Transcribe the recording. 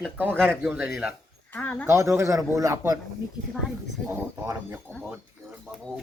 कवा घरात घेऊन जाईल हिला? हा ना. कवा दोघं जण बोलू आपण. मी किती भारी दिसायची. हो, तुम्हाला मी खूप बाबू.